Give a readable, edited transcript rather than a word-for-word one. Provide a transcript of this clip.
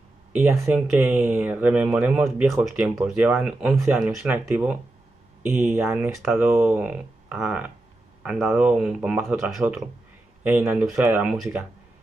Y hacen que rememoremos viejos tiempos. Llevan 11 años en activo y han dado un bombazo tras otro en la industria de la música.